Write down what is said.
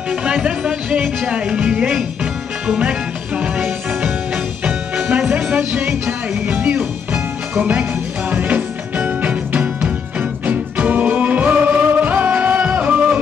Mas essa gente aí, hein? Como é que faz? Mas essa gente aí, viu? Como é que faz? Oh, oh, oh, oh.